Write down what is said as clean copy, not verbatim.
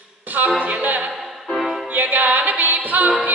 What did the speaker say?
Popular, you're gonna be popular.